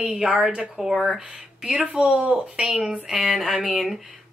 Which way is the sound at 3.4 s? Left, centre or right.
Centre.